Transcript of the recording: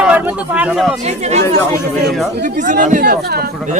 যারা আছে, 10 লক্ষ টাকা।